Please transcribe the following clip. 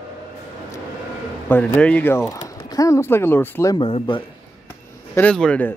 But there you go. Kind of looks like a little slimmer, but it is what it is.